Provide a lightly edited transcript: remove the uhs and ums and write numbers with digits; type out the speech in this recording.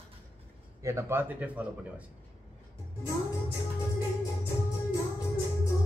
என்னை பார்த்துட்டே ஃபாலோ பண்ணி வாசி.